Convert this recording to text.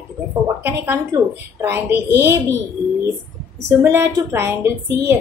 Therefore, what can I conclude? Triangle AB is similar to triangle CFB.